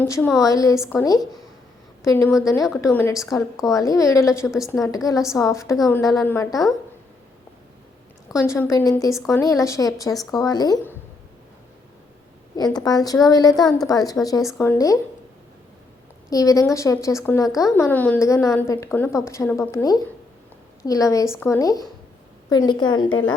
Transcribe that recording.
కొంచెం ఆయిల్ వేసుకొని పిండి ముద్దని ఒక 2 మినిట్స్ కలుపుకోవాలి. వీడియోలో చూపిస్తున్నట్టుగా ఇలా సాఫ్ట్గా ఉండాలన్నమాట. కొంచెం పిండిని తీసుకొని ఇలా షేప్ చేసుకోవాలి. ఎంత పలుచగా వీలైతే అంత పలుచగా చేసుకోండి. ఈ విధంగా షేప్ చేసుకున్నాక మనం ముందుగా నానబెట్టుకున్న పప్పు శనగపప్పుని ఇలా వేసుకొని పిండికి అంటేలా.